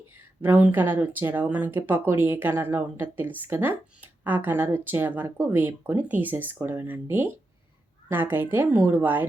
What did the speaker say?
Brown colour వచ్చేలా, మనకి పకోడీ ఏ కలర్లో ఉంటుందో తెలుసు కదా, ఆ కలర్ వచ్చే వరకు వేపుకొని తీసేసుకోవడమేనండి. నాకైతే 3 వాయిలు.